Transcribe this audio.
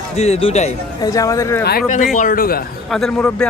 জি জি, দুটাই। এই যে আমাদের মুরব্বী, বড় ডোগা। আমাদের মুরব্বী।